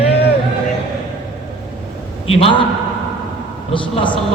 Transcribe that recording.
ইমান রাসূলুল্লাহ।